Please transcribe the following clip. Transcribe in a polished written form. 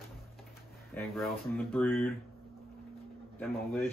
Gangrel from the Brood. Demolition.